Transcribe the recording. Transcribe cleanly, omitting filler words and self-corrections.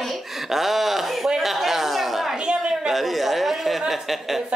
Ah. Bueno, dígame una cosa, María, ¿eh? ¿Algo más?